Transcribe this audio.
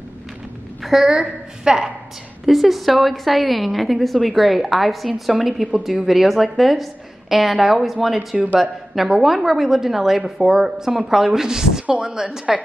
Perfect. This is so exciting. I think this will be great. I've seen so many people do videos like this, and I always wanted to, but number one, where we lived in LA before, someone probably would have just stolen the entire